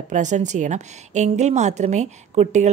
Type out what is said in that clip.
Represent ചെയ്യണം. എങ്കിൽ മാത്രമേ കുട്ടികൾ.